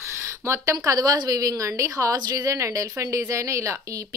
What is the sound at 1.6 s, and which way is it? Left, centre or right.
Speech, right.